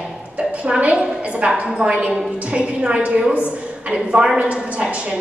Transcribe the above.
That planning is about combining utopian ideals and environmental protection.